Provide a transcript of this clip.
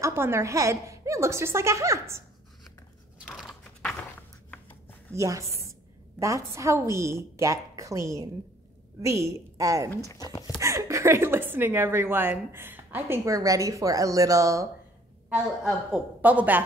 Up on their head, and it looks just like a hat. Yes, that's how we get clean. The end. Great listening, everyone. I think we're ready for a little bubble bath.